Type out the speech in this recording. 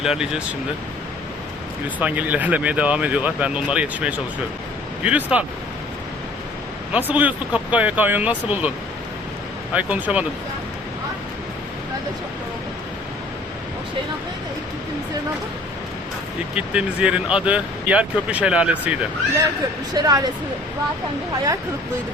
İlerleyeceğiz şimdi. Gülistan gel ilerlemeye devam ediyorlar. Ben de onlara yetişmeye çalışıyorum. Gülistan! Nasıl buluyorsun Kapıkaya Kanyonu, nasıl buldun? Ay, konuşamadım. Ben de çok yoruldum. O şeyin adı neydi? İlk gittiğimiz yerin adı? İlk gittiğimiz yerin adı Yerköprü Şelalesi'ydi. Yerköprü Şelalesi zaten bir hayal kırıklığıydı.